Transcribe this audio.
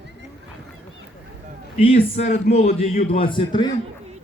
І серед молоді Ю-23.